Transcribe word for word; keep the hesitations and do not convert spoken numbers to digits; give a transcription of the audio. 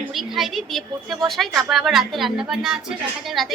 মুড়ি খাই দিই, দিয়ে পড়তে বসাই, তারপর আবার রাতে রান্না বান্না আছে, দেখা যাক রাতে।